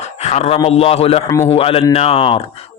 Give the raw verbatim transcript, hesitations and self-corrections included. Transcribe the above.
ഹറമല്ലാഹു ലഹ്മുഹു അലന്നാർ.